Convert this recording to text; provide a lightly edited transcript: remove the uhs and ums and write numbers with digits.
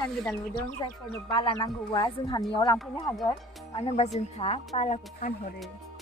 गोदान गोदान लुदों, जायफोरनो बाला नांगौबा जोंहानियाव लांफैनो हागोन, मानो होनबा जोंहा बालाखौ फानहरो।